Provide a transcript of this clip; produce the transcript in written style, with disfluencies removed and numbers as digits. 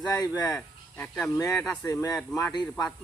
যাইবে একটা ম্যাট আছে, ম্যাট মাটির পাত্র।